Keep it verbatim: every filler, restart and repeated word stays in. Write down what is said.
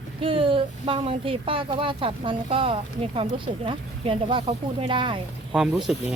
คือบางบางทีป้าก็ว่าสัตว์มันก็มีความรู้สึกนะเพียงแต่ว่าเขาพูดไม่ได้ ความรู้สึกยังไง